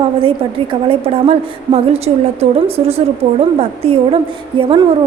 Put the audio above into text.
ஆவதை பற்றி கவலைப்படாமல் மகிழ்ச்சி உள்ளத்தோடும் சுறுசுறுப்போடும் பக்தியோடும் எவன்.